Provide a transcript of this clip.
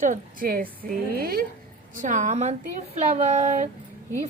వచ్చేసి చామంతి ఫ్లవర్. ఈ